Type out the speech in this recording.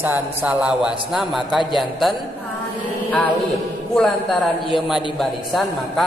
Salawasna maka janten alif. Kulantaran ieu mah di barisan maka.